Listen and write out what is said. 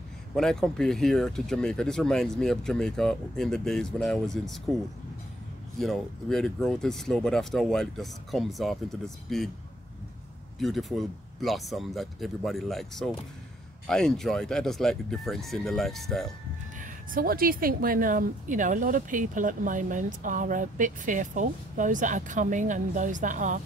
When I compare here to Jamaica, this reminds me of Jamaica in the days when I was in school. You know, where the growth is slow, but after a while it just comes off into this big, beautiful blossom that everybody likes. So I enjoy it. I just like the difference in the lifestyle. So what do you think when, you know, a lot of people at the moment are a bit fearful, those that are coming and those that are